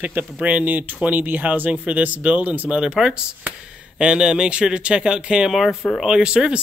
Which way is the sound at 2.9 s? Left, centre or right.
Centre.